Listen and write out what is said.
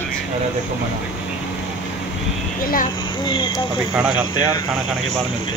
अरे देखो मना, अभी खाना खाते हैं और खाना खाने के बाद मिलते हैं।